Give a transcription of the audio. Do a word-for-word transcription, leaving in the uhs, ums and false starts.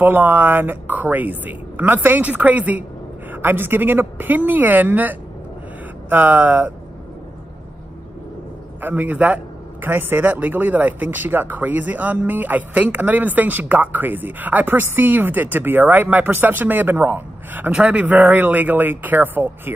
Full on crazy. I'm not saying she's crazy. I'm just giving an opinion. Uh, I mean, is that, can I say that legally, that I think she got crazy on me? I think, I'm not even saying she got crazy. I perceived it to be, all right? My perception may have been wrong. I'm trying to be very legally careful here.